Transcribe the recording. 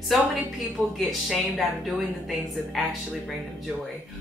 So many people get shamed out of doing the things that actually bring them joy.